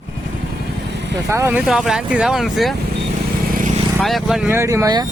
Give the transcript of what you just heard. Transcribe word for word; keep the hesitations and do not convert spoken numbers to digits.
તો સારો મિત્રો, આપણે આનાથી જવાનું છે પાયકબાન મેલડીમાં.